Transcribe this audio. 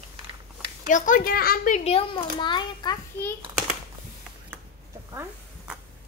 Ya kok jangan ambil, dia mau main kasih. Tuh kan.